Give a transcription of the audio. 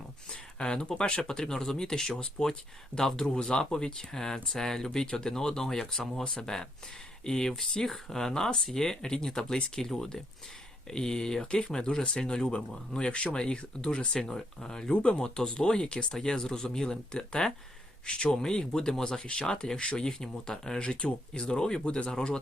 Ну, по-перше, потрібно розуміти, що Господь дав другу заповідь, це любіть один одного як самого себе. І у всіх нас є рідні та близькі люди, і яких ми дуже сильно любимо. Ну, якщо ми їх дуже сильно любимо, то з логіки стає зрозумілим те, що ми їх будемо захищати, якщо їхньому життю і здоров'ю буде загрожувати.